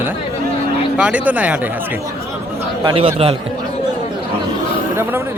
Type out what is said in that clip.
না পাটি তো নাই হাটে আজকে, পাটি পাত্র হালকা। এটা মোটামুটি।